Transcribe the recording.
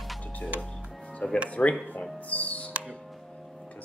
To 2. So I've got 3 points. Yep. Because